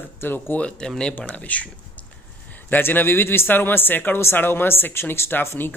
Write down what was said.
લોકો તેમને ભણાવે છે. રાજ્યના વિવિધ વિસ્તારોમાં સેંકડો શાળાઓમાં શૈક્ષણિક સ્ટાફની.